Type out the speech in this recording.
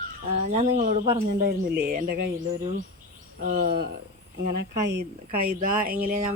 ഞാൻ നിങ്ങളോട് പറഞ്ഞിട്ടുണ്ടായിരുന്നില്ലേ, എന്റെ കയ്യിലൊരു ഇങ്ങനെ കൈത എങ്ങനെയാണ് ഞാൻ.